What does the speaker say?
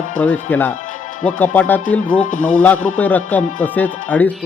प्रवेश केला व कपाटातील रोख 9 लाख रुपये रक्कम तसेच 2.5.